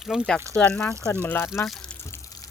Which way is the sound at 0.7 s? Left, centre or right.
Left.